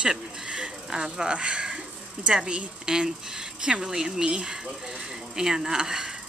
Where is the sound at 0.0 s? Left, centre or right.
Centre.